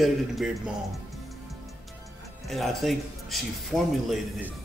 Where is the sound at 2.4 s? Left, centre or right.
Centre.